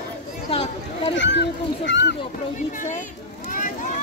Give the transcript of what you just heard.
Tak, tady tu koncovku do proudnice.